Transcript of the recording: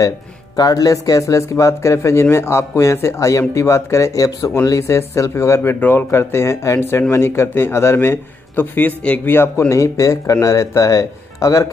है। Cardless cashless की बात करें फ्रेंड, जिनमें आपको यहाँ से IMT बात करें, एप्स ओनली से सेल्फ अगर विड्रॉल करते हैं and send money करते हैं अदर में, तो फीस एक भी आपको नहीं पे करना रहता है। अगर।